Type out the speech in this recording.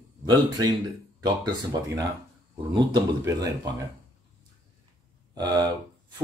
Well trained டாக்டர்ஸ்னு பார்த்தீங்கன்னா ஒரு 150 பேர் தான் இருப்பாங்க.